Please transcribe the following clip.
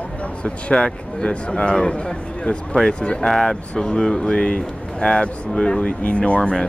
So check this out. This place is absolutely, absolutely enormous.